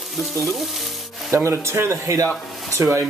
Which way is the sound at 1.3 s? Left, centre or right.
Right.